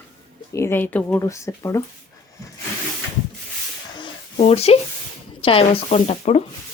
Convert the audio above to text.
ఇదైతే ఊడుస్తుంది ఇప్పుడు. ఊడ్చి చాయ్ పోసుకుంటప్పుడు.